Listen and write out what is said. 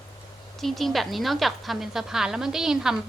จริง ๆ แบบนี้นอกจากทำเป็นสะพานแล้วมันก็ยังทำ